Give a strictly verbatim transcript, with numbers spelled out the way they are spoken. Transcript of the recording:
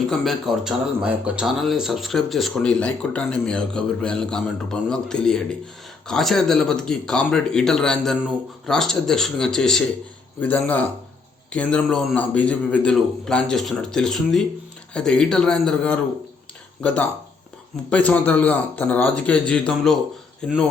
Welcome back our channel. మా యొక్క ఛానల్ని సబ్స్క్రైబ్ చేసుకోండి, లైక్ కొట్టండి, మీ యొక్క అభిప్రాయాలను కామెంట్ రూపంలో మాకు తెలియండి. కాషాయ దళపతికి కామ్రేడ్ ఈటల రాజేందర్ను రాష్ట్ర అధ్యక్షుడిగా చేసే విధంగా కేంద్రంలో ఉన్న బీజేపీ పెద్దలు ప్లాన్ చేస్తున్నట్టు తెలుస్తుంది. అయితే ఈటల రాజేందర్ గారు గత ముప్పై సంవత్సరాలుగా తన రాజకీయ జీవితంలో ఎన్నో.